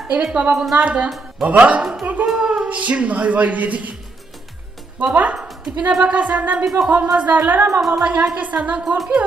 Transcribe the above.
Evet baba, bunlardı. Baba. Şimdi ayvayı yedik. Baba, tipine bakan senden bir bok olmaz derler ama vallahi herkes senden korkuyor.